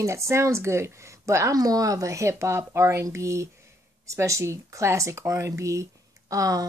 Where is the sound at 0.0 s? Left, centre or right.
Right.